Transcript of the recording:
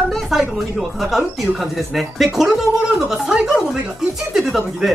で最後の2分を戦うっていう感じですね。で、これのおもろいのがサイコロの目が1って出た時で、